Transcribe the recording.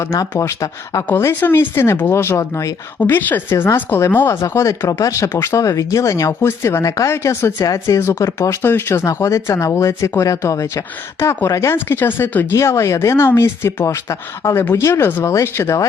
Одна пошта, а колись у місті не було жодної. У більшості з нас, коли мова заходить про перше поштове відділення у Хусті, виникають асоціації з Укрпоштою, що знаходиться на вулиці Корятовича. Так, у радянські часи тут діяла єдина у місті пошта, але будівлю звели ще далеко.